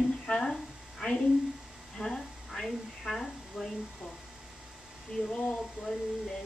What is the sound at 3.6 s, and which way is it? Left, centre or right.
Speech, centre.